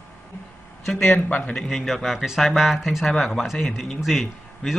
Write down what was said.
Trước tiên bạn phải định hình được là cái sidebar, thanh sidebar của bạn sẽ hiển thị những gì. Ví dụ.